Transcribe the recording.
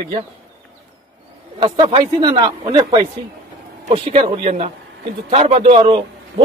গিয়া। রাস্তা পাইছি না, না, অনেক পাইছি, অস্বীকার করিয়ার না, কিন্তু তার বাদেও আরো।